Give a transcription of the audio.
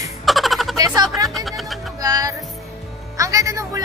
Hindi, sobrang ganda ng lugar. Ang ganda ng